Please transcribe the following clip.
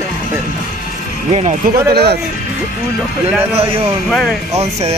Bueno, ¿tú cuánto le das? Uno. Yo le doy un 9. 11 de